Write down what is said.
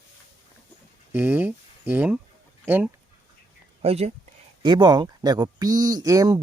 AMN হয়েছে। এবং দেখো PMB।